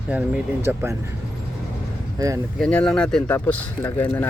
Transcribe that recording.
Ayan, made in Japan. Ayan, ganyan lang natin, tapos lagay na natin.